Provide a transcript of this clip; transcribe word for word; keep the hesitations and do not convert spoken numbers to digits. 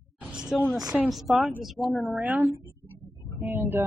Still in the same spot, just wandering around. And uh,